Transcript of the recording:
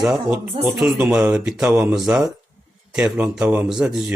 30 numaralı bir tavamıza, teflon tavamıza diziyoruz.